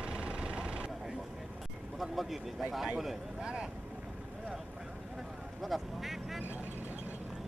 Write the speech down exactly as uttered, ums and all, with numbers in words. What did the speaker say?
บ่ทันมายืนเอกสารเขาเลย มันก็